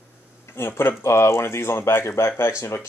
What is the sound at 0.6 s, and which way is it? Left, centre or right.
Speech, left.